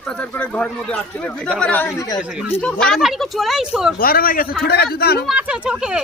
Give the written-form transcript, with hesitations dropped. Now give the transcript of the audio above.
অত্যাচার করে ঘরের মধ্যে আটকে। তাড়াতাড়ি করে চলে এসো। গরম হয়ে গেছে, ছুটে গেছে জুতা। ঘুম আছে চোখে।